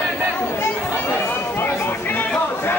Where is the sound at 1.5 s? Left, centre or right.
Left.